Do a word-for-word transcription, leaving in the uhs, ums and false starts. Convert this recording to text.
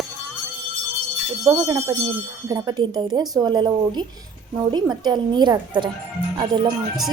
ಉದ್ಭವ ಗಣಪತಿ ಗಣಪತಿ ಅಂತ ಇದೆ. ಸೊ ಅಲ್ಲೆಲ್ಲ ಹೋಗಿ ನೋಡಿ, ಮತ್ತು ಅಲ್ಲಿ ನೀರು ಹಾಕ್ತಾರೆ, ಅದೆಲ್ಲ ಮುಗಿಸಿ.